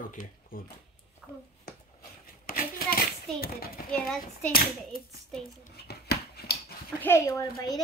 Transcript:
Okay, cool. Cool. I think that stays in it. Yeah, that stays in it. It stays in it. Okay, you want to bite it?